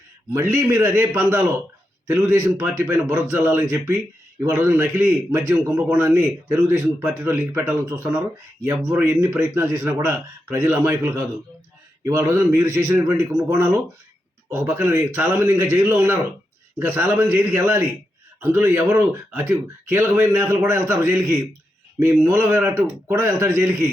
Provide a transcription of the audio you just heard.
మళ్ళీ మీరు అదే పందాలో తెలుగుదేశం పార్టీ పైన బురద జల్లాలని చెప్పి ఇవాళ రోజున నకిలీ మద్యం కుంభకోణాన్ని తెలుగుదేశం పార్టీతో లింక్ పెట్టాలని చూస్తున్నారు. ఎవరు ఎన్ని ప్రయత్నాలు చేసినా కూడా ప్రజలు అమాయకులు కాదు. ఇవాళ రోజున మీరు చేసినటువంటి కుంభకోణాలు ఒక పక్కన చాలామంది ఇంకా జైల్లో ఉన్నారు, ఇంకా చాలామంది జైలుకి వెళ్ళాలి. అందులో ఎవరు అతి కీలకమైన నేతలు కూడా వెళ్తారు జైలుకి. మీ మూల విరాట్ కూడా వెళ్తాడు జైలుకి.